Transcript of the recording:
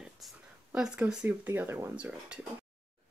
Let's go see what the other ones are up to.